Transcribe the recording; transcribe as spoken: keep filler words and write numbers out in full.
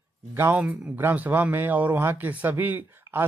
गांव ग्राम सभा में और वहां के सभी।